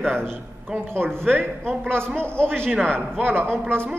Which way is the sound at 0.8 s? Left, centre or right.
Right.